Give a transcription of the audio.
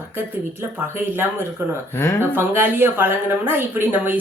பக்கத்து வீட்டுல பகை இல்லாம இருக்கணும். பங்காளியா பழங்கினோம்னா இப்படி நம்ம.